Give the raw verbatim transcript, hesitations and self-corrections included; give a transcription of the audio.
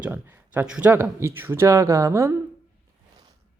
자, 주자감. 이 주자감은